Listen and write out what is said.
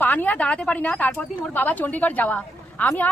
পা নিয়ে আর দাঁড়াতে পারি না। তারপর দিন ওর বাবা চণ্ডীগড় যাওয়া, আমি আর।